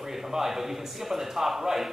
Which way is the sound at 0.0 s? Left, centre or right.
Centre.